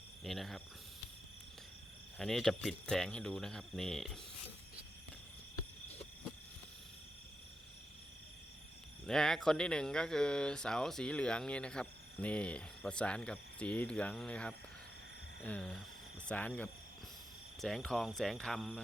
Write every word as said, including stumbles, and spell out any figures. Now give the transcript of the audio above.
นี่นะครับ อันนี้จะปิดแสงให้ดูนะครับนี่ นะฮะคนที่หนึ่งก็คือเสาสีเหลืองนี่นะครับ นี่ประสานกับสีเหลืองนะครับ เออประสานกับ แสงทองแสงธรรม